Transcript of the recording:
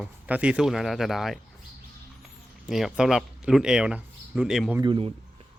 ถ้า40นะน่าจะได้ นี่ครับสำหรับรุ่น L นะ รุ่น M ผมอยู่นู้น